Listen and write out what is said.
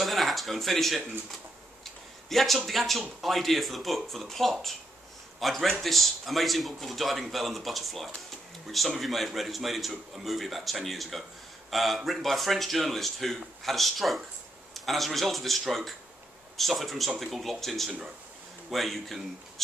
Then I had to go and finish it, and the actual idea for the book, for the plot, I'd read this amazing book called The Diving Bell and the Butterfly, which some of you may have read. It was made into a movie about 10 years ago, written by a French journalist who had a stroke, and as a result of this stroke, suffered from something called locked-in syndrome, where you can